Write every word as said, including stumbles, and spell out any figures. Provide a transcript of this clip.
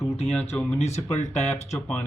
ٹوٹیاں چوں، میونسپل ٹیپس چوں پانی۔